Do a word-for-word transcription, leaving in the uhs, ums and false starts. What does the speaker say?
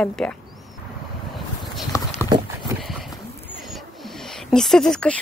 Tempie. Niestety.